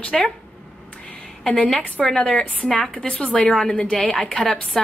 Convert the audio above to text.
There. And then next, for another snack, this was later on in the day, I cut up